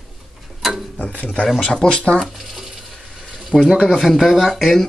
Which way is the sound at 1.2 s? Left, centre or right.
Left.